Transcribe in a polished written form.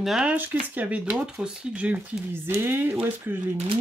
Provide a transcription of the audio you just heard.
Qu'est-ce qu'il y avait d'autre aussi que j'ai utilisé? Où est-ce que je l'ai mis?